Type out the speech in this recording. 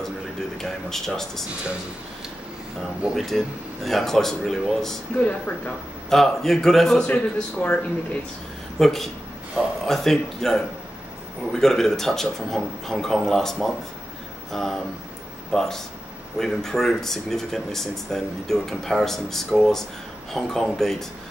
Doesn't really do the game much justice in terms of what we did and how close it really was. Good effort, though. Yeah, good effort. Closer to the score indicates. Look, I think, you know, we got a bit of a touch up from Hong Kong last month, but we've improved significantly since then. You do a comparison of scores, Hong Kong beat